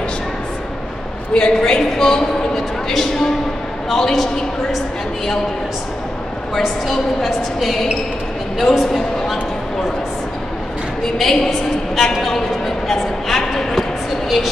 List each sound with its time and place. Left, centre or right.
1.3 s a man's voice: centre
6.5 s a woman's voice: centre
8.7 s a woman's voice: centre
11.1 s a woman's voice: centre